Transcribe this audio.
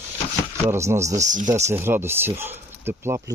Зараз у нас десь 10 градусів тепла.